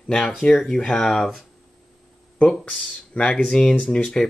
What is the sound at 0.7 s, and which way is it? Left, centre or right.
Speech, centre.